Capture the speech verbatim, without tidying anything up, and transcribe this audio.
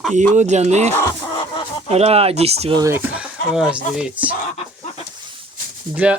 І для них радість велика. Ось дивіться. Для